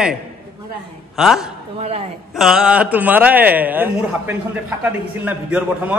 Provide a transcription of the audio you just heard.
হা? तुम्हारा है। তোমাৰ মোৰ হাফ পেণ্টখন যে ফাটা দেখিছিল না ভিডিঅ'ৰ প্ৰথমত?